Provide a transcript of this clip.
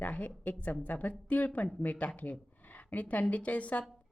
आहे. एक चमचाभर तीळ पण मी टाकले आणि थंडीच्या दिवसात.